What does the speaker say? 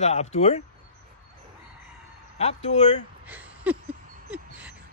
Abdul? Abdul!